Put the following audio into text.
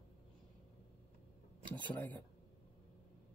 That's what I got.